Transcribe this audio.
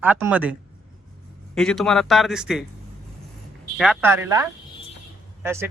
आतमध्ये हे जी तुम्हाला तार दिसते, ह्या तारीला.